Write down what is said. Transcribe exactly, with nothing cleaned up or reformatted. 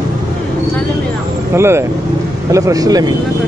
നല്ലതല്ലേ? നല്ല ഫ്രഷ് അല്ലേ മീൻ?